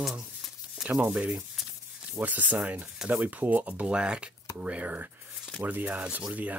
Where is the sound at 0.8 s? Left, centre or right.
Centre.